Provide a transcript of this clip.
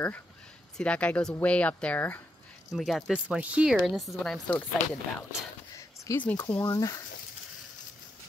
See, that guy goes way up there. And we got this one here, and this is what I'm so excited about. Excuse me, corn.